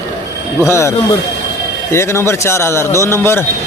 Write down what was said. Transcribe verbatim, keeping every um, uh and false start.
बर. नंबर. एक नंबर चार हजार, दोन नंबर?